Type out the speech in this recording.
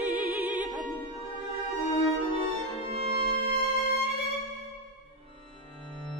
Leben.